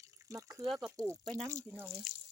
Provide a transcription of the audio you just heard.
มะเขือก็ปลูกไปนำพี่น้องเอ้ย.